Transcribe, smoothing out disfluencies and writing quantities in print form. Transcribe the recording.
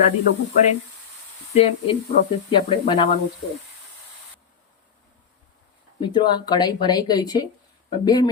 દાદી લોકો કરે, સેમ એ જ પ્રોસેસથી આપણે બનાવવાનું છે. મિત્રો, આ કઢાઈ ભરાઈ ગઈ છે, પણ 2